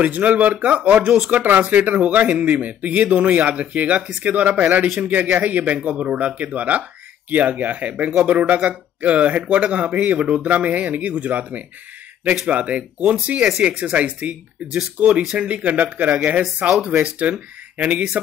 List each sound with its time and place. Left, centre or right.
0.0 s speech: right